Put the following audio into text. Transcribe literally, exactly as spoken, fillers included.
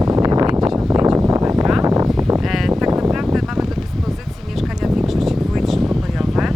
pięćdziesiąt pięć i pół metra. E, tak naprawdę mamy do dyspozycji mieszkania w większości dwu- i trzypokojowe.